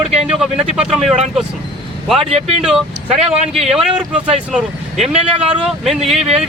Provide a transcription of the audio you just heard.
ఒక వినతి పత్రం ఇవ్వడానికి వస్తుంది. వాడు చెప్పిండు, సరే వానికి ఎవరెవరు ప్రోత్సహిస్తున్నారు? ఎమ్మెల్యే గారు మేము ఈ వేదిక.